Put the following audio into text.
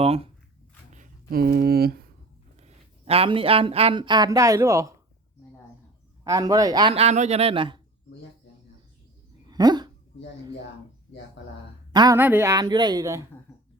อง อามนี่อ่านได้หรือเปล่า ไม่ได้ครับ อ่านบ่ได้ อ่านว่าจะได้นะ บ่ยากกันครับ ฮะ ยากยาง ยาพารา อ้าว นั่นดิ อ่านอยู่ได้เลย